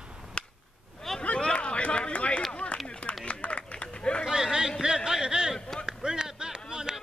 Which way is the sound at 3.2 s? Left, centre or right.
Left.